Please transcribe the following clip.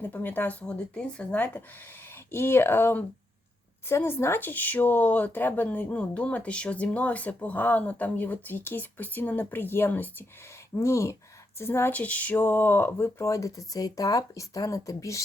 Не пам'ятаю свого дитинства, знаєте. І це не значить, що треба ну, думати, що зі мною все погано, там є от якісь постійно неприємності. Ні. Це значить, що ви пройдете цей етап і станете більш